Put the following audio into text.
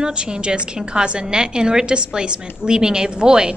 Changes can cause a net inward displacement, leaving a void.